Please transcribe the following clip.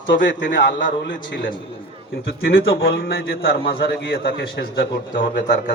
বাস্তবে তিনি আল্লাহর ওলি ছিলেন, কিন্তু তিনি তো বলেন নাই যে তার মাজারে গিয়ে তাকে সেজদা করতে হবে, তার কাছে।